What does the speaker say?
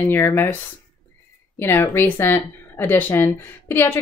In your most, recent edition, pediatric